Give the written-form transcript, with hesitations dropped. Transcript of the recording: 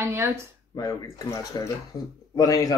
Mij niet uit. Mij ook niet, kan mij uitschelen. Waarheen gaan